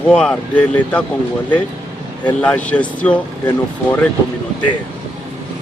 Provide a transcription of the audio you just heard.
Voir de l'État congolais et la gestion de nos forêts communautaires.